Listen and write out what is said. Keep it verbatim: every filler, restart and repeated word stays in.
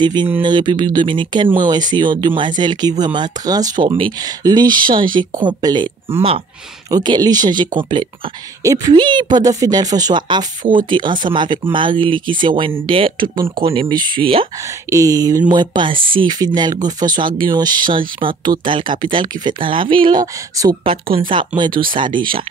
Te vin République Dominicaine, mwen wè se yon demwazèl ki vrèman transfòme, li chanje konplètman. Ok, li chanje konplètman. E pi, pandan Fednaelle François a fwote ansanm avèk mari li ki se Wender, tout moun konnen mesye ya, e mwen panse Fednaelle François gen yon chanjman total kapital ki fèt nan lavi l, si ou pat konn sa, mwen di ou sa deja.